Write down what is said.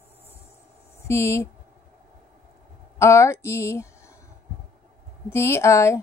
C R E D I.